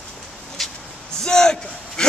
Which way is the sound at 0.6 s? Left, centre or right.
Centre.